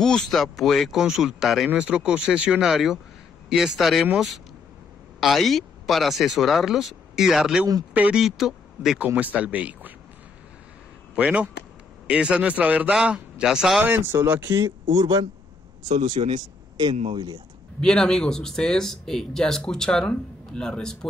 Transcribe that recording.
Gusta, puede consultar en nuestro concesionario y estaremos ahí para asesorarlos y darle un perito de cómo está el vehículo. Bueno, esa es nuestra verdad. Ya saben, solo aquí Urban Soluciones en Movilidad. Bien amigos, ustedes ya escucharon la respuesta.